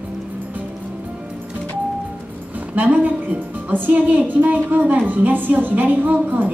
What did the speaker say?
まもなく押上駅前交番東を左方向。